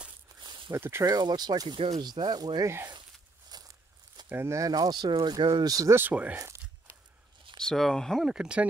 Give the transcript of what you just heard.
But the trail looks like it goes that way. And then also it goes this way. So I'm going to continue.